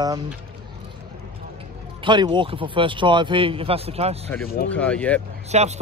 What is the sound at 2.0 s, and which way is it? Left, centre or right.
Speech, centre.